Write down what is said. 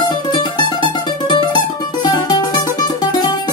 (no speech)